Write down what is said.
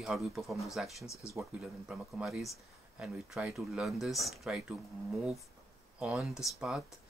How do we perform those actions is what we learn in Brahmakumaris, and we try to learn this, try to move on this path.